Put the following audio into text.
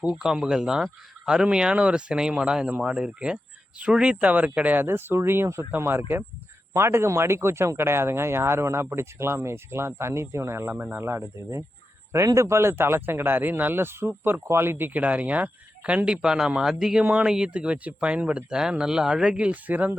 பூக்காம்புகள் தான். அருமையான ஒரு சினை மாடாக இந்த மாடு இருக்குது. சுழி தவறு கிடையாது, சுழியும் சுத்தமாக இருக்குது. மாட்டுக்கு மடிக்கூச்சம் கிடையாதுங்க. யார் வேணால் பிடிச்சிக்கலாம், மேய்ச்சிக்கலாம். தண்ணி தீவனம் எல்லாமே நல்லா எடுத்துக்குது. ரெண்டு பல்லு தலைச்சங்கிடாரி, நல்ல சூப்பர் குவாலிட்டி கிடாரிங்க. கண்டிப்பாக நாம் அதிகமான ஈத்துக்கு வச்சு பயன்படுத்த நல்ல அழகில் சிறந்த.